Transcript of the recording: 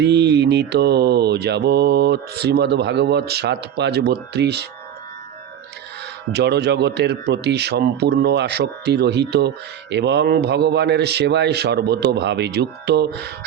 নিত যাবৎ। শ্রীমদ্ ভাগবত 7.5.32। জড়জগতের প্রতি সম্পূর্ণ আসক্তি রহিত এবং ভগবানের সেবায় সর্বতোভাবে যুক্ত।